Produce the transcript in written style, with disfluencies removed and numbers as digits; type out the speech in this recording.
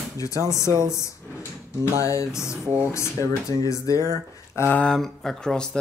Utensils, knives, forks, everything is there. Across